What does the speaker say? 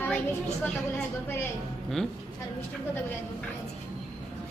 মিষ্টির কথা বলে একবার করে। হুম। আর মিষ্টির কথা বলে একবার করে।